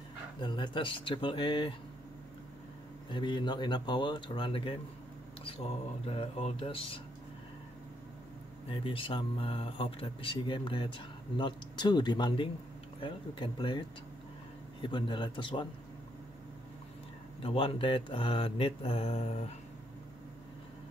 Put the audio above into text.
The latest AAA, maybe not enough power to run the game. So the oldest, maybe some of the PC game that not too demanding, well, you can play it, even the latest one. The one that need